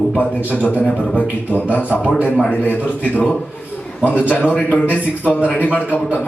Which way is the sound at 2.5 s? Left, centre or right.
Left.